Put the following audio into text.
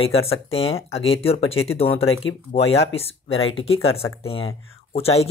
कर सकते हैं। अगेती और पछेती दोनों तरह की बुआई आप इस वैरायटी की कर सकते हैं। ऊंचाई की।